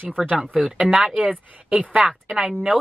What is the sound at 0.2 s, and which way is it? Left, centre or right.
Speech, centre.